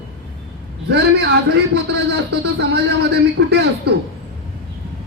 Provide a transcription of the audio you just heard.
जर मी आजही पोतराज असतो तर समाजामध्ये मी कुठे असतो?